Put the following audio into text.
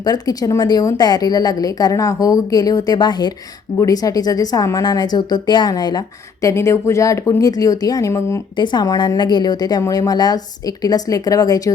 परत किचनमध्ये येऊन तयारीला लागले, कारण अहो गेले होते बाहेर, गुढीसाठीचं जे सामान आणायचं होतं ते आणायला. त्यांनी देवपूजा आटपून घेतली होती आणि मग ते सामान आणायला गेले होते, त्यामुळे मला एकटीलाच लेकरं बघायची.